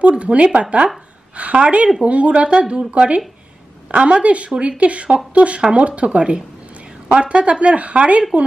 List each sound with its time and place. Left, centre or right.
0.0 s speech: right